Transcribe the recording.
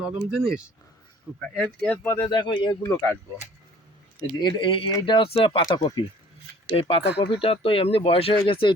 নরম জিনিস। এরপরে দেখো এগুলো কাটবো। এই যে এইটা হচ্ছে পাতাকপি। এই পাতাকপিটা তো এমনি বয়স হয়ে গেছে।